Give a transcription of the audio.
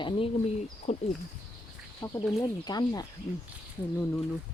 อันนี้ก็มีคนอื่น เขาก็เดินเล่นเหมือนกันน่ะนู่นนู่นนู่นนู่น